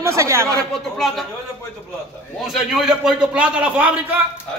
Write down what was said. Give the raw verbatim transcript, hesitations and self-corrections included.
¿Cómo se llama? De Puerto Plata. Monseñor de Puerto Plata. Monseñor de Puerto Plata, la fábrica.